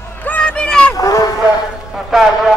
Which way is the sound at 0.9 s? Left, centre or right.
Left.